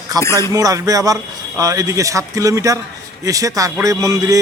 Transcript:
খাপরাইল মোড় আসবে আবার এদিকে 7 কিলোমিটার এসে তারপরে মন্দিরে।